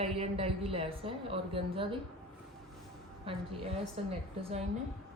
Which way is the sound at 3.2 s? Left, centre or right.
Centre.